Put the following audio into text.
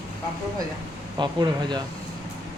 পাঁপড় ভাজা। পাঁপড় ভাজা।